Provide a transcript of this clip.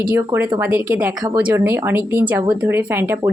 Video করে তোমাদেরকে দেখাবো জন্যই অনেক দিন যাবৎ ধরে ফ্যানটা।